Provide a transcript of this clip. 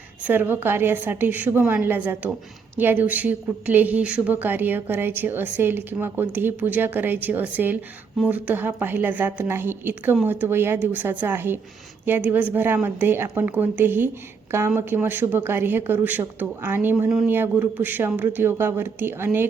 सर्व कार्यासाठी शुभ मानला जातो. या दिवशी कुठलेही शुभ कार्य करायचे असेल किंवा कोणतीही पूजा करायची असेल, मुहूर्त हा पाहिला जात नाही. इतकं महत्त्व या दिवसाचं आहे. या दिवसभरामध्ये आपण कोणतेही काम किंवा शुभ कार्य हे करू शकतो आणि म्हणून या गुरुपुष्य अमृत योगावरती अनेक.